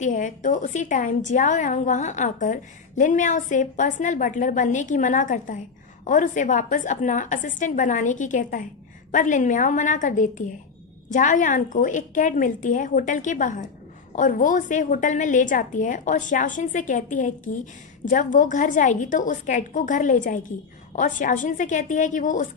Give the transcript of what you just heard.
है। तो उसी टाइम जियाओ यांग वहां आकर लिन म्याओ से पर्सनल बटलर बनने की मना करता है और उसे वापस अपना असिस्टेंट बनाने की कहता है, पर लिन म्याओ मना कर देती है। झाओ यान को एक कैट मिलती है होटल के बाहर और वो उसे होटल में ले जाती है और श्याओशिन से कहती है कि जब वो घर जाएगी तो उस कैट को घर ले जाएगी और श्याओशिन से कहती है कि वो उस